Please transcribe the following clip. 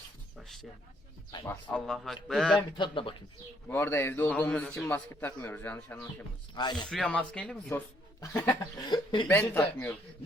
Başlayalım. Allahu Ekber. Dur ben bir tadına bakayım şunu. Bu arada evde olduğumuz için maske takmıyoruz, yanlış anlaşılmasın. Aynen. Suya maskeyle mi Sos. Ben takmıyorum.